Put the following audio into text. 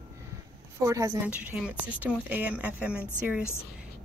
Ford has an entertainment system with AM, FM, and Sirius.